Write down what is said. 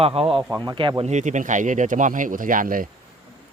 เขาเอาของมาแก้บนที่เป็นไข่เดี๋ยวจะมอบให้อุทยานเลย